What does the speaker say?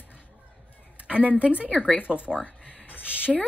And then things that you're grateful for. Share